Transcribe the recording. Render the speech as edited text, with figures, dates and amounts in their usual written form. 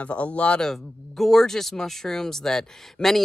A lot of gorgeous mushrooms that many